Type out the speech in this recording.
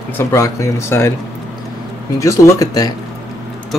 And some broccoli on the side. I mean, just look at that.